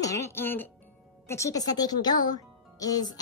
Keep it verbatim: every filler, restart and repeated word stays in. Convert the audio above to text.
There, and the cheapest that they can go is